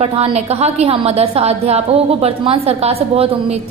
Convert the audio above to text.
पठान ने कहा कि हम मदरसा अध्यापकों को वर्तमान सरकार से बहुत उम्मीद।